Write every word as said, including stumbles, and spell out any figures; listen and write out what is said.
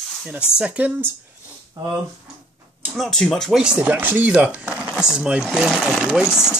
in a second. Um, not too much wastage actually either. This is my bin of waste.